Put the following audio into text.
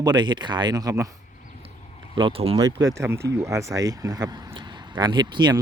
บ่ได้เฮ็ดขายเนาะครับเนาะ เราถมไว้เพื่อทำที่อยู่อาศัยนะครับ การเฮ็ดเฮียน